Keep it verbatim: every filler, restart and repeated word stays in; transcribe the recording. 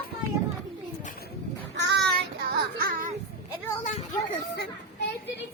Ay, ay. Ebe olan yıkılsın.